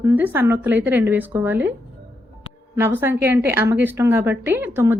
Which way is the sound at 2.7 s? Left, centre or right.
Centre.